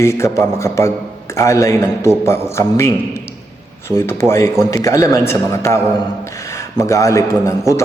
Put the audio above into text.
Ka pa makapag-alay ng tupa o kambing. So ito po ay konting kaalaman sa mga taong mag-aalay po ng.